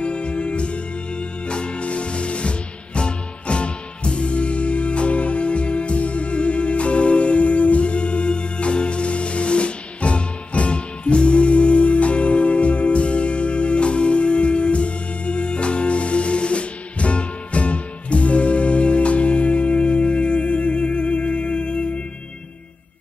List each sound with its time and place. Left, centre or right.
0.0 s music: left